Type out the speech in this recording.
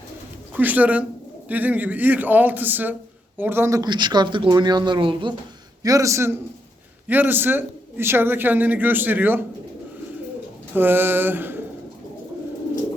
Kuşların dediğim gibi ilk altısı, oradan da kuş çıkarttık, oynayanlar oldu. Yarısı içeride kendini gösteriyor.